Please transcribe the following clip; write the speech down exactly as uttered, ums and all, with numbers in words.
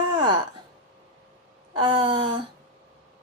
เอ่อ